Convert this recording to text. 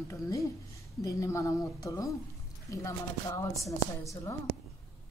ఉంటుంది. దీన్ని మనం ఒత్తులు ఇలా మనకు కావాల్సిన సైజులో.